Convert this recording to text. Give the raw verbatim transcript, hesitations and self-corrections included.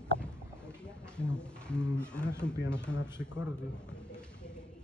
Είναι, μ, ένας un piano, ένα harpsicordio.